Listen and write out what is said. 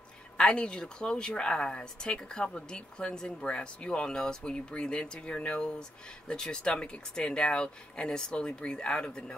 I need you to close your eyes, take a couple of deep cleansing breaths. You all know it's where you breathe into your nose, let your stomach extend out, and then slowly breathe out of the nose.